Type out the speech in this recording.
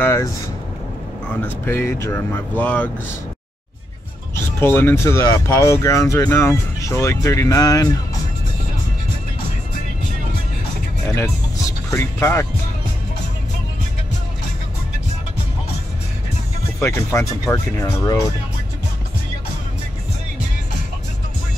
Guys on this page or on my vlogs. Just pulling into the powwow grounds right now, Shoal Lake 39, and it's pretty packed. Hopefully I can find some parking here on the road.